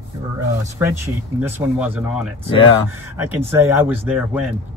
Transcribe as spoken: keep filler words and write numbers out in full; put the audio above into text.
Your uh, spreadsheet, and this one wasn't on it. So Yeah. I can say I was there when.